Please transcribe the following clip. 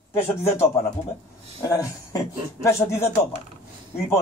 Πες ότι δεν το είπα να πούμε. Πες ότι δεν το είπα. Λοιπόν.